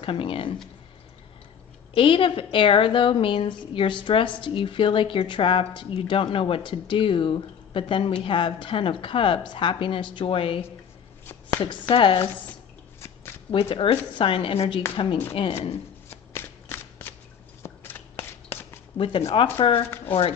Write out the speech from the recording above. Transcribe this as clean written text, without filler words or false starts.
Coming in. Eight of Air, though, means you're stressed, you feel like you're trapped, you don't know what to do. But then we have Ten of Cups, happiness, joy, success, with Earth sign energy coming in with an offer, or it